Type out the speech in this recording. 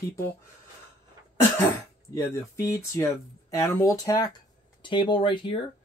People. You have the feats, you have animal attack table right here.